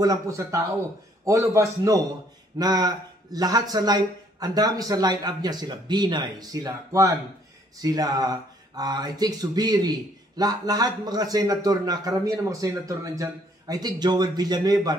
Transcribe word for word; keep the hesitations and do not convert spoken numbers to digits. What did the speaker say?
Lang po sa tao. All of us know na lahat sa line, ang dami sa line up niya, sila Binay, sila Kwan, sila uh, I think Zubiri, la- lahat mga senator na, karamihan ng mga senator nandyan, I think Joel Villanueva.